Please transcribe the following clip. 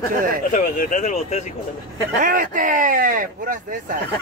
Hasta me el bostezo, hijo de la- ¡Muévete! Puras de esas.